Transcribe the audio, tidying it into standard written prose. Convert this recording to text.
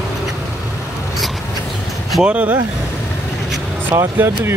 Bu arada saatlerdir